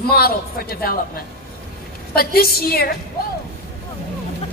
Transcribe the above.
Model for development. But this year,